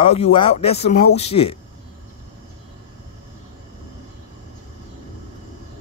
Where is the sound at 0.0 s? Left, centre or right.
Centre.